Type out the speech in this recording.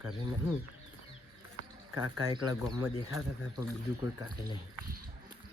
ઘરે નહીં. કાકા એકલા ગામમાં દેખાતા હતા, પણ બીજું કોઈ કાકા નહીં.